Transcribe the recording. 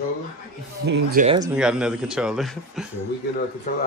Jasmine got another controller. When we get another controller.